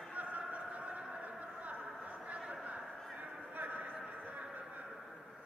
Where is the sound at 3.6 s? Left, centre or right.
Right.